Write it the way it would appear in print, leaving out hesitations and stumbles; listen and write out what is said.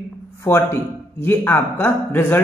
40, ये आपका रिजल्ट।